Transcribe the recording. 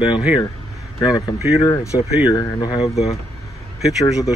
Down here. If you're on a computer, it's up here, and it'll have the pictures of the